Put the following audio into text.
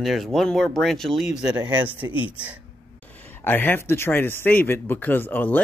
And there's one more branch of leaves that it has to eat. I have to try to save it because